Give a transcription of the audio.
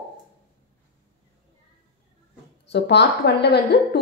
So part 1ல வந்து 2.